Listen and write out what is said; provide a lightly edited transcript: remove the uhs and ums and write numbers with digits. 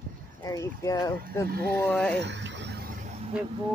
There you go. Good boy. Good boy.